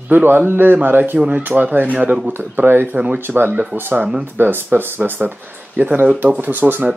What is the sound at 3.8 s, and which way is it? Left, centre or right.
Speech, right.